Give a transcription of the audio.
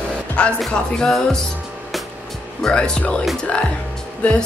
As the coffee goes, we're ice rolling today. This